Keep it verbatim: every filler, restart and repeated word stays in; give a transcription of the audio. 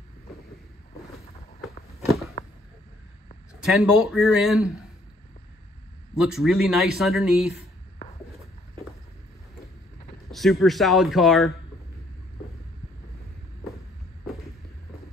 ten bolt rear end. Looks really nice underneath. Super solid car.